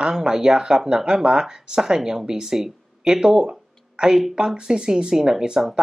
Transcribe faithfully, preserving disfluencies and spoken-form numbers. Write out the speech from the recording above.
Ang mayakap ng Ama sa kanyang bisig. Ito ay pagsisisi ng isang